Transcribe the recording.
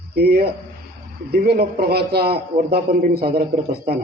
की दिव्य लोकप्रभाचा वर्धापन दिन साजरा करत असताना.